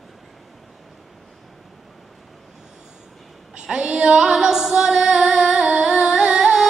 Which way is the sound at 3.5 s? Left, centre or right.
Centre.